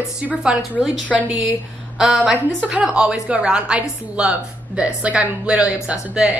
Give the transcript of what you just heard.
It's super fun, it's really trendy. I think this will kind of always go around. I just love this. Like, I'm literally obsessed with it.